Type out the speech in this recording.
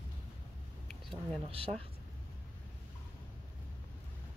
It is allegear noch sacht.